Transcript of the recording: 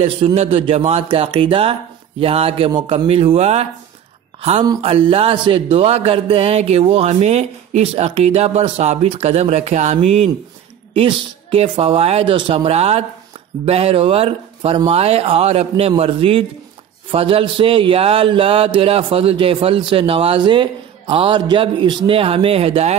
सुन्नत व जमात का अक़ीदा यहाँ के मुकम्मल हुआ। हम अल्लाह से दुआ करते हैं कि वो हमें इस अक़ीदा पर साबित कदम रखे, आमीन। इसके फ़वाइद और समरात बहरवर फरमाए और अपने मज़ीद फ़ज़ल से या अल्लाह तेरा फ़ज़ल जयफल से नवाजे। और जब इसने हमें हिदायत।